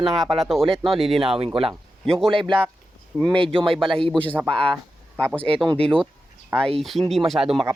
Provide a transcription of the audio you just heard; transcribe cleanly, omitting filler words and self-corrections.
Na nga pala to ulit, no, lilinawin ko lang. Yung kulay black, medyo may balahibo siya sa paa. Tapos etong dilute ay hindi masyado makapal.